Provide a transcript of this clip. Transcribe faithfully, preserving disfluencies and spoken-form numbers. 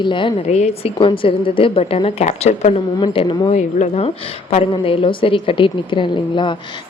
இல்லை, நிறைய சீக்வன்ஸ் இருந்தது. பட் ஆனால் கேப்சர் பண்ண மூமெண்ட் என்னமோ இவ்வளோ தான். பாருங்கள், அந்த எல்லோ saree கட்டிட்டு நிற்கிறேன் இல்லைங்களா?